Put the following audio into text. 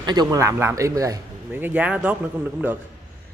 Nói chung là làm im rồi, miễn cái giá nó tốt nữa cũng được.